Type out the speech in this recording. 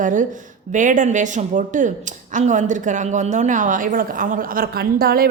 வேடன் வேஷம் போட்டு அங்கே வந்திருக்காரு. அங்கே வந்தோடனே அவரை கண்டாலே.